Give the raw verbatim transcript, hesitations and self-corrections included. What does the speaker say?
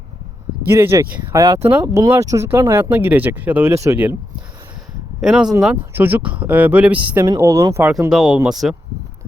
Girecek hayatına. Bunlar çocukların hayatına girecek ya da öyle söyleyelim. En azından çocuk böyle bir sistemin olduğunun farkında olması.